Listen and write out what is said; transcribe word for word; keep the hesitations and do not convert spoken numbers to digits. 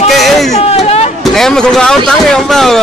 Kệ, em mà không có áo trắng thì không vào.